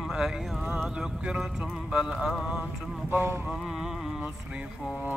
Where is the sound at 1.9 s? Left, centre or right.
Centre.